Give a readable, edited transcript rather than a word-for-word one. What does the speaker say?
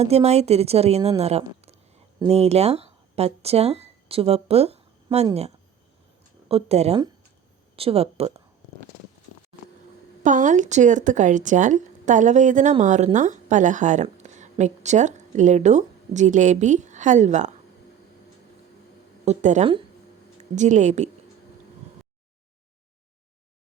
ആദ്യമായി തിരിച്ചറിയുന്ന നിറം? നീല, പച്ച, ചുവപ്പ്, മഞ്ഞ. ഉത്തരം ചുവപ്പ്. പാൽ ചേർത്ത് കഴിച്ചാൽ തലവേദന മാറുന്ന പലഹാരം? മിക്ചർ, ലഡു, ജിലേബി, ഹൽവ. ഉത്തരം ജിലേബി.